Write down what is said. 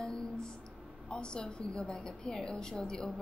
And also, if we go back up here, it will show the